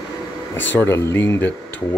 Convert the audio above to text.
I sort of leaned it